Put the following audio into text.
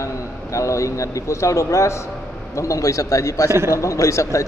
Kalau ingat di futsal 12, Bambang Bayu Saptaji, pasti Bambang Bayu Saptaji.